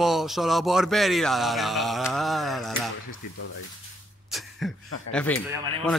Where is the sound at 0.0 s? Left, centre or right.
Centre.